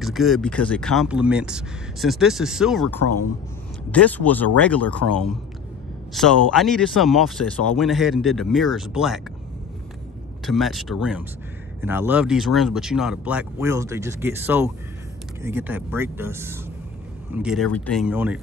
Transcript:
It's good because it complements, since this is silver chrome, this was a regular chrome. So I needed some offset, so I went ahead and did the mirrors black to match the rims. And I love these rims, but you know how the black wheels, they just get so, they get that brake dust and get everything on it.